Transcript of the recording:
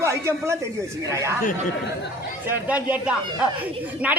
High ஜம்ப்லாம் தெரிஞ்சு வச்சுக்கிறாயா? சரிதான் சரிதான்.